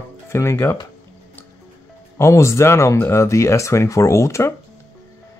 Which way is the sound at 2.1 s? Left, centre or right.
Left.